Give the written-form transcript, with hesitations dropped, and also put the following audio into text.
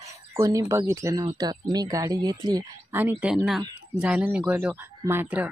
कोणी बघितलं नव्हतं. मी गाडी घेतली आणि त्यांना जायला निघालो. मात्र.